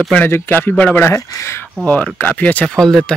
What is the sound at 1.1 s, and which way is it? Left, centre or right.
Speech, left.